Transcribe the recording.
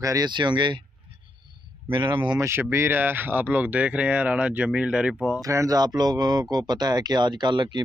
खैरियत से होंगे। मेरा नाम मोहम्मद शब्बीर है, आप लोग देख रहे हैं Rana Jameel dairy farm. Friends, आप लोगों को पता है कि आजकल की।